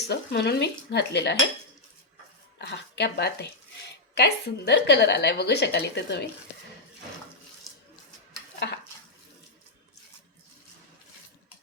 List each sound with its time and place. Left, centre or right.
0.1 s a woman's voice: left
2.6 s a woman's voice: left
8.5 s dishes: left